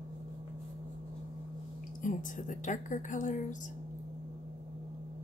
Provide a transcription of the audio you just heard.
Into the darker colors.